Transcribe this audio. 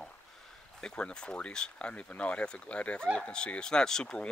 I think we're in the 40s. I don't even know. I'd have to look and see. It's not super warm.